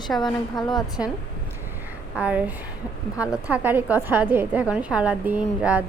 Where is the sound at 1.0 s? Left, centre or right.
Centre.